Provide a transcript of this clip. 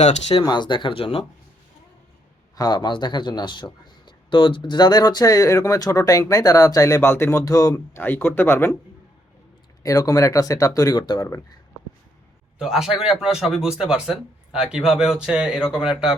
আসছে মাছ দেখার জন্য। হ্যাঁ, মাছ দেখার জন্য আসছো। তো যাদের হচ্ছে এরকমের ছোট ট্যাঙ্ক নাই, তারা চাইলে বালতির মধ্যেও ই করতে পারবেন, এরকমের একটা সেট তৈরি করতে পারবেন। তো আশা করি আপনারা সবই বুঝতে পারছেন কিভাবে হচ্ছে এরকমের একটা।